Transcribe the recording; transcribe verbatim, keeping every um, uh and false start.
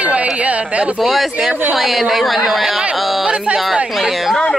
Anyway, yeah, that But the boys, they're playing. They running around uh, in the yard playing.